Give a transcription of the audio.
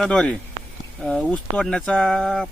द्वारे ऊस तोडण्याचा.